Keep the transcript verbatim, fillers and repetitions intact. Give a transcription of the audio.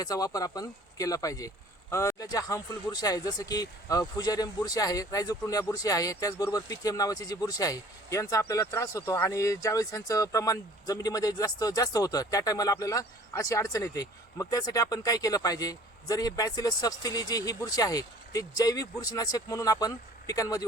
याचा वापर आपण केला पाहिजे. अ, ज्या हार्मफुल बुरशी आहे, जसं की अ, फुजारियम बुरशी आहे, रायझोक्टोनिया बुरशी आहे, त्याचबरोबर पिथियम नावाची जी बुरशी आहे, यांचा आपल्याला त्रास होतो आणि ज्यावेळेस यांचं प्रमाण जमिनीमध्ये जास्त जास्त होतं, त्या टायमाला आपल्याला अशी अडचण येते. मग त्यासाठी आपण काय केलं पाहिजे? जर ही बॅसिलस सबस्टिली जी ही बुरशी आहे, ते जैविक बुरशीनाशक म्हणून आपण पिकांमध्ये.